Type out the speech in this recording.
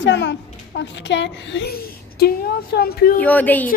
Tamam. Asker. Dünya şampiyonu. Yo, değil.